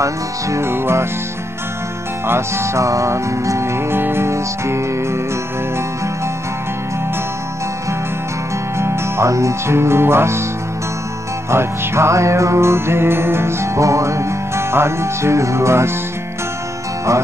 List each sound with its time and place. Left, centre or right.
0.0 s music: right
0.7 s music: right
2.2 s music: right
8.7 s music: right
11.5 s music: right